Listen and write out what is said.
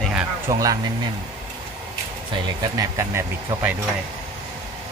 นี่ครับช่วงล่างแน่นๆ ใส่เหล็กรัดแหนบกันแหนบบิดเข้าไปด้วย